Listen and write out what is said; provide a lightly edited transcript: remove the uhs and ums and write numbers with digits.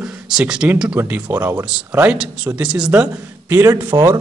16 to 24 hours, right? So this is the period for